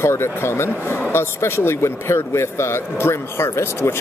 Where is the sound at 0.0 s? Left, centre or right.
Left.